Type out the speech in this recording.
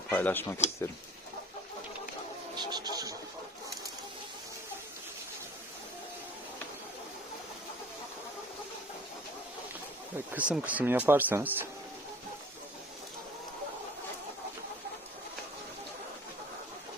Paylaşmak isterim. Kısım kısım yaparsanız.